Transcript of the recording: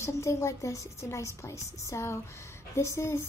Something like this, it's a nice place. So this is